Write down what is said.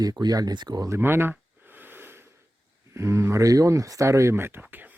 Куяльницького лимана, район Старої Метовки.